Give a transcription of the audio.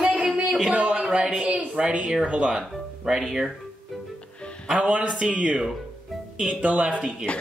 Making me You know what, righty ear, hold on. Righty ear. I want to see you eat the lefty ear.